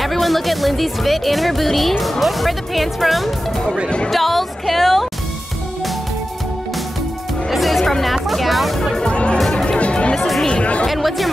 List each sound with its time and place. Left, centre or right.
0.0 s speech: centre
7.5 s music: centre
8.0 s speech: centre
8.9 s speech: left
9.5 s music: centre
9.8 s music: left
10.1 s music: centre
10.6 s music: left
10.9 s music: centre